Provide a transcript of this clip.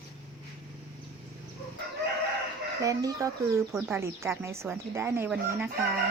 และนี่ก็คือผลผลิตจากในสวนที่ได้ในวันนี้นะคะ